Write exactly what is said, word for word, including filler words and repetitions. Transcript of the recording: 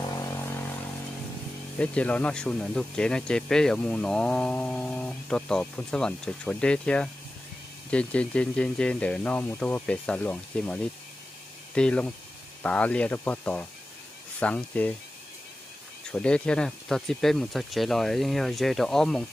Bé chế nó nó xuống nữa tôi kế nó chế bé ở mù nó cho tỏ phun sắp vẫn chế chuột đê thia trên trên trên trên trên để nó mù to bé xả luồng chế mà đi ti lông tá lia đó bao tỏ sáng chế chuột đê thia này tao chỉ bé một cho chế rồi nhưng mà chế đó ôm mong.